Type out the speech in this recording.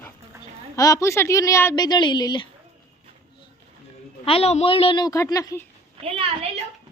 હવે આ પૂસટિયું ને આ બે દળી લઈ લે. હાલો, મોયડો ને ઘાટ નાખી. એલા લઈ લો.